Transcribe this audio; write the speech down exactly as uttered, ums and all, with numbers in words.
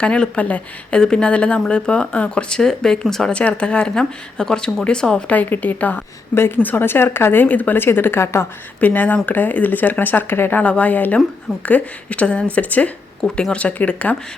എളുപ്പമല്ലേ ഇത്. പിന്നെ അതെല്ലാം നമ്മളിപ്പോൾ കുറച്ച് ബേക്കിംഗ് സോഡ ചേർത്ത കാരണം കുറച്ചും കൂടി സോഫ്റ്റായി കിട്ടിയിട്ടോ. ബേക്കിംഗ് സോഡ ചേർക്കാതെയും ഇതുപോലെ ചെയ്തെടുക്കാം കേട്ടോ. പിന്നെ നമുക്കിടെ ഇതിൽ ചേർക്കുന്ന ശർക്കരയുടെ അളവായാലും നമുക്ക് ഇഷ്ടത്തിനനുസരിച്ച് കൂട്ടിയും കുറച്ചൊക്കെ എടുക്കാം.